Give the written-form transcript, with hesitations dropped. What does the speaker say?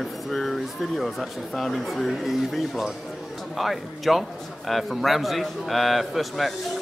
Through his videos, actually found him through EEVblog. Hi, John from Ramsey. First met